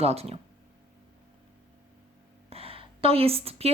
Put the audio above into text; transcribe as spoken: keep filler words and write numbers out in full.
Tygodniu. To jest